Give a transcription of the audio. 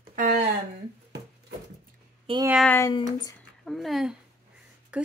And I'm gonna go